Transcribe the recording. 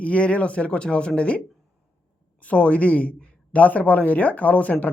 ఈ ఏరియాలో సేల్కి వచ్చిన హౌస్ అండి ఇది. సో ఇది దాసరిపాలెం ఏరియా, కాలువ సెంటర్.